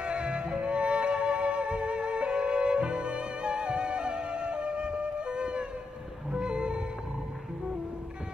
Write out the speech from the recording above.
(no speech)